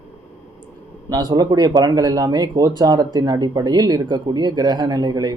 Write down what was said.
நான் சொல்லக்கூடிய பலன்கள் எல்லாமே கோச்சாரத்தின் அடிப்படையில் இருக்கக்கூடிய கிரக நிலைகளை